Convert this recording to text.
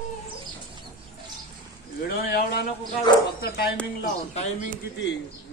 Video एवढा नको काढू, फक्त टायमिंग लाव. टायमिंग किती?